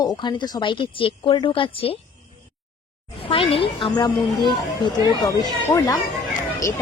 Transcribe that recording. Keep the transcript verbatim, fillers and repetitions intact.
ওখানে তো সবাইকে চেক করে ঢোকাচ্ছে। ফাইনালি আমরা মন্দিরের ভেতরে প্রবেশ করলাম। এটা।